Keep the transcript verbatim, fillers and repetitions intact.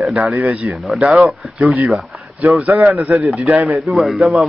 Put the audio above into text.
ဒါလေးပဲရှိတယ်နော်ဒါတော့ယုံကြည်ပါကျွန်တော်စက္ကန့်နှစ်ဆယ့်တစ်ဒီတိုင်းပဲသူကတမ။